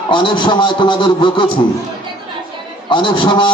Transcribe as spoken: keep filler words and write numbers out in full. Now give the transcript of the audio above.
অনেক সময় তোমাদের বকেছি, অনেক সময়।